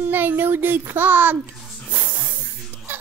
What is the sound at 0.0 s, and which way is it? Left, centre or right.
A child's voice, right.